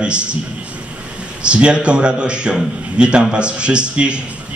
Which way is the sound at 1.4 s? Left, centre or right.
Right.